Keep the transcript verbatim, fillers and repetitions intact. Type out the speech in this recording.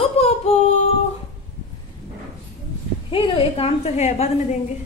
Poopó hello, एक काम तो है, बाद में देंगे।